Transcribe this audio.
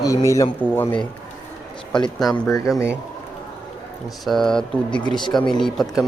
Email lang po kami. Palit number kami. Sa 2 degrees kami, lipat kami.